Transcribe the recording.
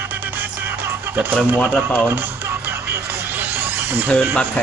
ចិត្តត្រូវមាត់ហ៎បងខ្ញុំធ្វើបាត់។